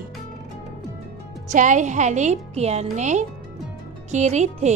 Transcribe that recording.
චායි හලීබ් කියන්නේ කිරි තේ.